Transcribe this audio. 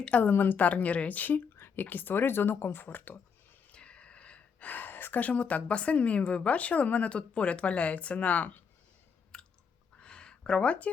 Елементарні речі, які створюють зону комфорту. Скажімо так, басейн мій ви бачили, у мене тут поряд валяється на кроваті.